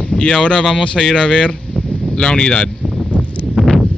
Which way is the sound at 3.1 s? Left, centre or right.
Left.